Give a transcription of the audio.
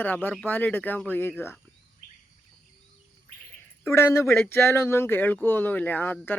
Rubber പാലെടുക്കാൻ പോയേക്കുക. ഇവിടെ നിന്ന് വിളിച്ചാലൊന്നും കേൾക്കുകയൊന്നുമില്ല. അത്ര.